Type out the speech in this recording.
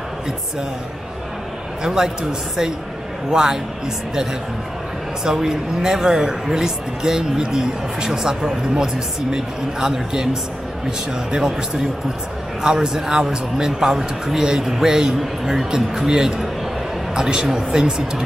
It's I would like to say why is that happening. So we never released the game with the official support of the mods you see maybe in other games, which developer studio put hours and hours of manpower to create a way where you can create additional things into the